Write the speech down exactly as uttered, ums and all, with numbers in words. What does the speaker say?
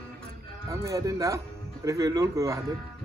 A maya de, ndaa refe lool koy, wax deg.